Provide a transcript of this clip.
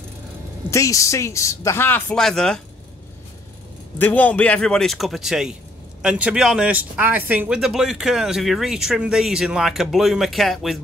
These seats, the half leather, they won't be everybody's cup of tea. And to be honest, I think with the blue curtains, if you retrim these in like a blue moquette with